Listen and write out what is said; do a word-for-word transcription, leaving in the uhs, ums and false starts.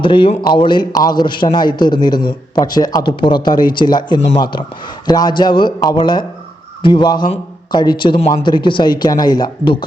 മന്ത്രിയും അവളിൽ ആകൃഷ്ടനായി തീർന്നിരുന്നു. പക്ഷേ അത് പുറത്തറിയിച്ചില്ല എന്നു മാത്രം. രാജാവ് അവളെ വിവാഹം കഴിച്ചത് മന്ത്രിക്ക് സഹിക്കാനായില്ല. ദുഃഖം.